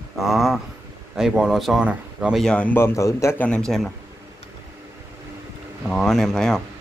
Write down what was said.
Đó, đây vòi lò xo nè. Rồi bây giờ em bơm thử em test cho anh em xem nè. Đó, anh em thấy không?